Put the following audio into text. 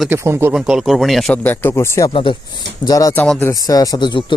Phone করবেন, call করবেন, আশা ব্যক্ত করছি। আপনাদের যারা আমাদের সাথে যুক্ত।